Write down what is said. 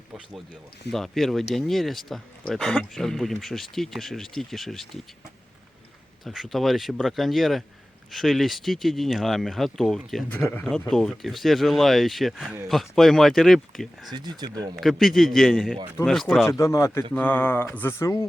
Пошло дело. Да, первый день нереста, поэтому сейчас будем шерстить и шерстить и шерстить. Так что, товарищи браконьеры, шелестите деньгами, готовьте, готовьте. Все желающие поймать рыбки, Сидите дома. Копите деньги на Хто не хоче штраф. Донатить на ЗСУ,